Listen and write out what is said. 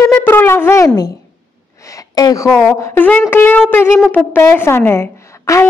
Δεν με προλαβαίνει. Εγώ δεν κλαίω παιδί μου που πέθανε, αλλά